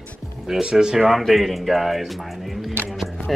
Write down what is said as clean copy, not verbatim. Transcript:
This is who I'm dating, guys. My name is Manner.